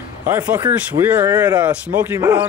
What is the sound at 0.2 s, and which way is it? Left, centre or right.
Speech, centre.